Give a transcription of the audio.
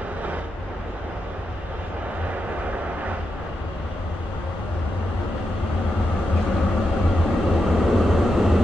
(no speech)